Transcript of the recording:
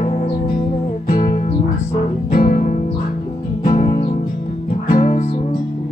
Sana'y natuloy sa iyo. Piling.